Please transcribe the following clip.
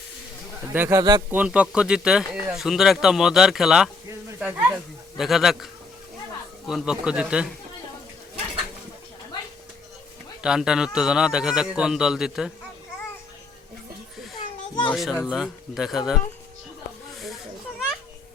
দেখা যাক কোন পক্ষ জিতে। সুন্দর একটা মজার খেলা, দেখা যাক কোন পক্ষ জিতে। টান টান উত্তেজনা, দেখা যাক কোন দল জিতে। মাশাআল্লাহ, দেখা যাক।